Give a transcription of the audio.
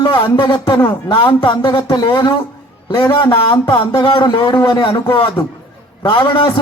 అందగత్తెను నా అంత అందగత్తె లేదు లేదా నా అంత అందగాడు లేడు అని అనుకోవద్దు. రావణాసు.